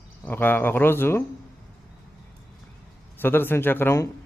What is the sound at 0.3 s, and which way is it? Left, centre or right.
Speech, left.